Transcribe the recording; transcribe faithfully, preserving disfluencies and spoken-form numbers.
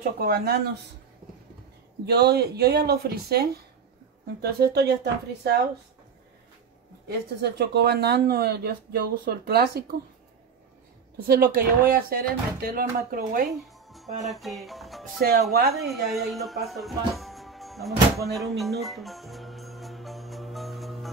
Chocobananos. Yo, yo ya lo frisé. Entonces estos ya están frisados. Este es el chocobanano, yo, yo uso el clásico. Entonces lo que yo voy a hacer es meterlo al microwave para que se aguade y ahí, ahí lo paso al pan. Vamos a poner un minuto.